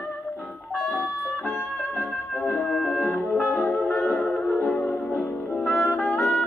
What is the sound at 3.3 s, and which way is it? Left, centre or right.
Music, centre.